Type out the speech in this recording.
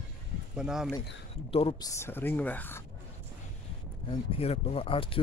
Benaming Dorpsringweg. En hier hebben we Arthur.